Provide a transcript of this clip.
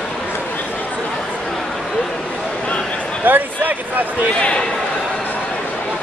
30 seconds left, Steve.